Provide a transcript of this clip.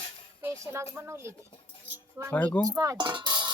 Special आज बनवली की काय गो? वांग्याची भाजी.